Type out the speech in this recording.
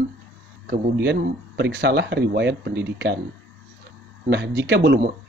Kemudian periksalah riwayat pendidikan. Nah, jika belum